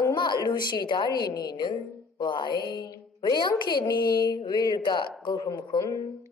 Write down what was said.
Angmaq lushì dárì nìnø wae. Weyv́ng kèní wervgaq gùrhø̀mhø̀m.